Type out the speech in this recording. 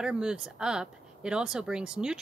Water moves up, it also brings nutrients.